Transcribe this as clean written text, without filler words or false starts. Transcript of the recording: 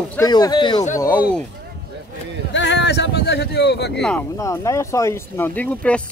Tem ovo, tem ovo, ó o ovo. R$ 10 a bandeja de ovo aqui. Não, não, não é só isso não. Diga o preço.